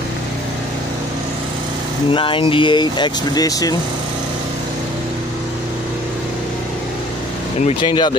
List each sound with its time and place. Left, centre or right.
2.0 s speech: centre
7.6 s speech: centre